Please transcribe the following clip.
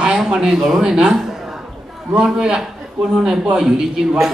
ႁႂ်ႈမၼ်းၼႆႉၵေႃႈ လူးၼႆႉၼႃႇ ၼွၼ်းတူၺ်းလႃႈ။ ၵူၼ်းႁဝ်းၼႆႉ ပေႃးယူႇလီၵိၼ်ဝၢၼ်